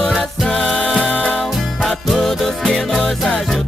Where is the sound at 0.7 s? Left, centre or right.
Left.